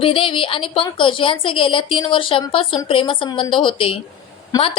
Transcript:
श्रीदेवी आणि पंकज यांचे गेल्या 3 वर्षांपासून प्रेमसंबंध होते. मात्र.